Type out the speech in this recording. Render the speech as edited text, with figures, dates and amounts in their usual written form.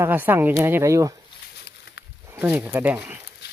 คาซังอยู่จังไดจังไดอยู่ ตัวนี้ก็กระแดง